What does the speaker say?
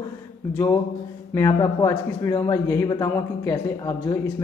जो मैं यहाँ पे आपको आज की इस वीडियो में यही बताऊंगा कि कैसे आप जो है इसमें।